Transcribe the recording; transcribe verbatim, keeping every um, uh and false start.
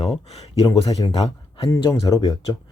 이런 거 사실은 다 한정사로 배웠죠.